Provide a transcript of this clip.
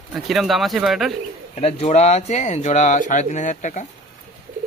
কিরম দাম আছে পায়রাটার? এটা জোড়া আছে, জোড়া 3500 টাকা।